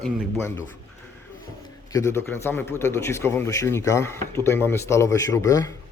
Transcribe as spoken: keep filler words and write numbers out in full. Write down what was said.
Innych błędów. Kiedy dokręcamy płytę dociskową do silnika, tutaj mamy stalowe śruby.